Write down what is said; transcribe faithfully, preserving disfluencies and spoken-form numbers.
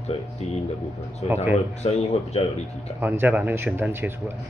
对，低音的部分，所以它会声音会比较有立体感。好，你再把那个选单切出来。